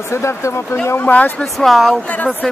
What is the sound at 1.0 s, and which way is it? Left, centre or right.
Speech, left.